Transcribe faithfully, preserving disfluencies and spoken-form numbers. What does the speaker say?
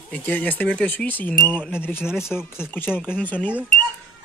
Ya, ya está abierto el switch y no, las direccionales se escucha lo que es un sonido.